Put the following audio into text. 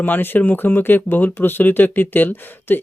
মানুষের মুখে মুখে বহুল প্রচলিত একটি তেল। তো।